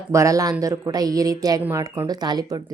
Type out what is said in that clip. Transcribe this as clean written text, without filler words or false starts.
ಬರಲ್ಲ ಅಂದರೂ ಕೂಡ ಈ ರೀತಿಯಾಗಿ ಮಾಡಿಕೊಂಡು ತಾಲಿಪಟ್ಟು.